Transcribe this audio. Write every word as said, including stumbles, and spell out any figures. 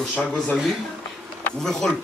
שלושה גוזלים, ובכל.